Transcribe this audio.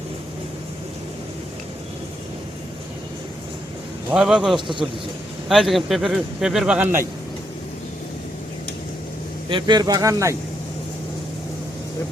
ভয় ভয় অবস্থা চলতেছে। এই দেখেন পেঁপের বাগান নাই, পেঁপের বাগান নাই।